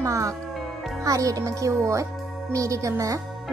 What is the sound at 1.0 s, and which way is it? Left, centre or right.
Speech, right.